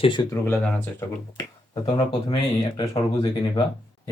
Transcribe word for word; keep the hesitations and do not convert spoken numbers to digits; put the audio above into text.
সেই সূত্রগুলো জানার চেষ্টা করব। তো তোমরা প্রথমেই একটা ষড়ভুজ এঁকে নিবা।